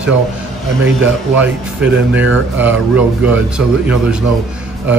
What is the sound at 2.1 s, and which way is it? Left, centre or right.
Speech, right.